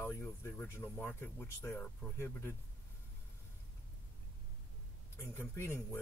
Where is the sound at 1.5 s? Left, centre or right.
Left.